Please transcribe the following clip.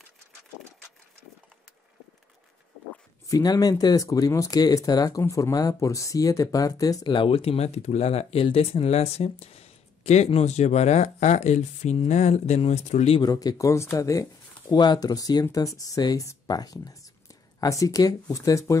Finalmente descubrimos que estará conformada por 7 partes, la última titulada El desenlace, que nos llevará a el final de nuestro libro, que consta de 406 páginas. Así que ustedes pueden